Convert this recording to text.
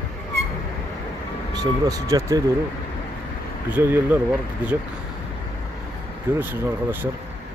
İşte burası caddeye doğru güzel yerler var gidecek. Görürsünüz arkadaşlar.